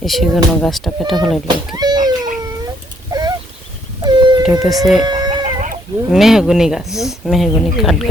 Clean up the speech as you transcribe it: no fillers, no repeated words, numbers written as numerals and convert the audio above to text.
সেজন্য গাছটা কেটে ফেলাইলো আর কি। এটা হইতেছে মেহগনি গাছ, মেহগনি কাঠ।